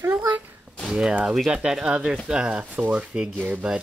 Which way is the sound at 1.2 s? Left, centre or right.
Centre.